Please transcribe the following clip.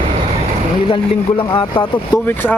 Ilang linggo lang ata to, 2 weeks.